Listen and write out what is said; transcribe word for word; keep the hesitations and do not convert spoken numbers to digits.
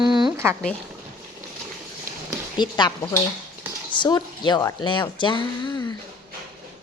มคักเด้ ปิดตับบ่เฮ้ย สุดยอดแล้วจ้า.